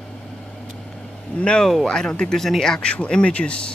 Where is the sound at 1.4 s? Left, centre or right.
Centre.